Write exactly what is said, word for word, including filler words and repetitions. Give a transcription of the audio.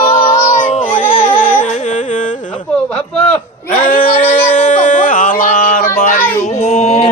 એ Alara બાર્યું.